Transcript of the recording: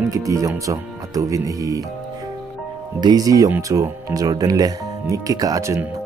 Kiti jong cho atowin hi Daisy yong chu Jordan le Nick ka achun.